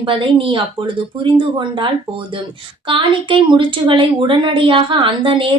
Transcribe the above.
என்பதை நீ அப்பொழுது புரிந்து கொண்டால் போதும். காணிக்கை முடிச்சுகளை உடனடியாக அந்த